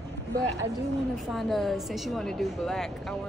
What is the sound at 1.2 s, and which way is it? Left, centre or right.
A woman's voice, centre.